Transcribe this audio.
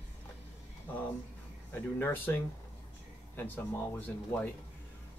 I do nursing, hence I'm always in white.